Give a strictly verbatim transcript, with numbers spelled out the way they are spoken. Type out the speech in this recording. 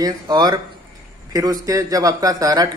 और फिर उसके जब आपका सारा।